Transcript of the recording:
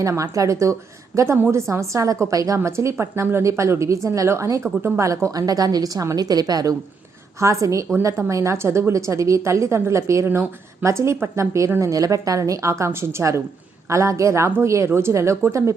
మాట్లాడుతూ గత 3 సంవత్సరాలకు పైగా మచిలీపట్నంలోని పలు డివిజన్లలో అనేక కుటుంబాలకు అండగా నిలిచామని తెలిపారు. హాసిని ఉన్నతమైన చదువులు చదివి తల్లిదండ్రుల పేరును, మచిలీపట్నం పేరును నిలబెట్టాలని ఆకాంక్షించారు. అలాగే రాబోయే రోజులలో కూటమి